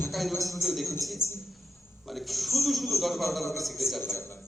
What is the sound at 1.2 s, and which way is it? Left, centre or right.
Speech, left.